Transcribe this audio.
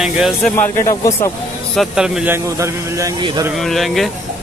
ऐसे मार्केट आपको सब तरफ मिल जाएंगे, उधर भी मिल जाएंगे, इधर भी मिल जाएंगे।